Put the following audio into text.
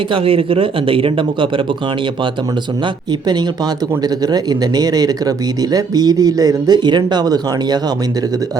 இருக்கிற அந்த 2.75 பரப்பு காணியை பார்த்தோம்னு சொன்னால் இப்போ நீங்கள் பார்த்து கொண்டிருக்கிற இந்த நேரே இருக்கிற வீதியில இருந்து இரண்டாவது காணியாக அமைந்திருக்குது.